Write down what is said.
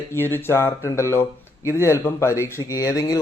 ഈ ഒരു ചാർട്ട് ഉണ്ടല്ലോ, ഇത് ചിലപ്പം പരീക്ഷയ്ക്ക് ഏതെങ്കിലും